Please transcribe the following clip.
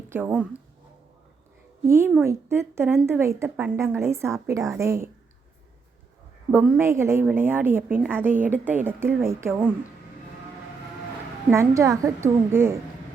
வைக்கவும். ஈ மொய்த்து திறந்து வைத்த பண்டங்களை சாப்பிடாதே. பொம்மைகளை விளையாடிய பின் அதை எடுத்த இடத்தில் வைக்கவும். நன்றாக தூங்கு.